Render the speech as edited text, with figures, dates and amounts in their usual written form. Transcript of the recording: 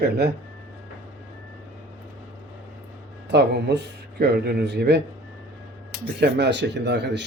Şöyle tavuğumuz gördüğünüz gibi mükemmel şekilde arkadaşlar.